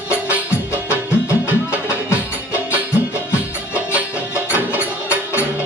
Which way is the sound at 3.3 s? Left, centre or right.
Centre.